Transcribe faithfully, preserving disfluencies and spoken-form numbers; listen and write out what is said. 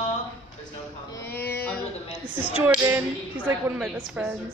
There's no comma. Under the This is Jordan. He's like one of my best friends.